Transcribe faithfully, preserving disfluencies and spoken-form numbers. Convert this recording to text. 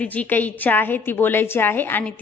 जी काही इच्छा आहे ती बोलायची आहे आणि.